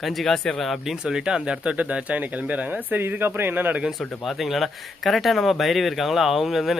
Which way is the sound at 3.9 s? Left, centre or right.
Centre.